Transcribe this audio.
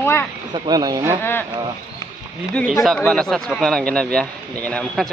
Ge·sakgipanasa chrokna nanggen bia. Degena mikkang.